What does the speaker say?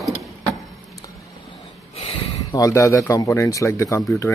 All the other components like the computer